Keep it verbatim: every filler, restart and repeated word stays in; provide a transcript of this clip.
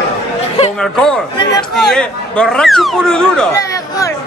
Con alcohol. Lo mejor. Sí, eh, borracho puro y duro. Lo mejor.